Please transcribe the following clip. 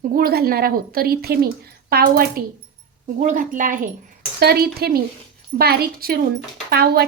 गूळ घालणार आहोत. तर इथे मी पाववाटी गूळ घातला आहे. तर इथे मी बारीक चिरून पाववाटी.